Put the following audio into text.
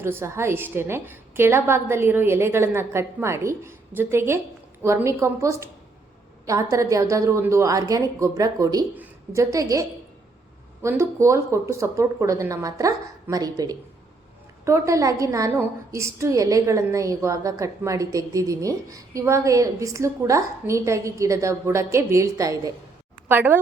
ಸಹ ಇಷ್ಟೇ, ಕೆಳಭಾಗದಲ್ಲಿರೋ ಎಲೆಗಳನ್ನು ಕಟ್ ಮಾಡಿ, ಜೊತೆಗೆ ವರ್ಮಿ ಕಾಂಪೋಸ್ಟ್ ಆ ಥರದ್ದು ಯಾವುದಾದ್ರೂ ಒಂದು ಆರ್ಗ್ಯಾನಿಕ್ ಗೊಬ್ಬರ ಕೊಡಿ. ಜೊತೆಗೆ ಒಂದು ಕೋಲ್ ಕೊಟ್ಟು ಸಪೋರ್ಟ್ ಕೊಡೋದನ್ನು ಮಾತ್ರ ಮರಿಬೇಡಿ. ಟೋಟಲ್ ಆಗಿ ನಾನು ಇಷ್ಟು ಎಲೆಗಳನ್ನು ಇವಾಗ ಕಟ್ ಮಾಡಿ ತೆಗೆದಿದ್ದೀನಿ. ಇವಾಗ ಬಿಸಿಲು ಕೂಡ ನೀಟಾಗಿ ಗಿಡದ ಬುಡಕ್ಕೆ ಬೀಳ್ತಾ ಇದೆ. ಪಡವಲ್.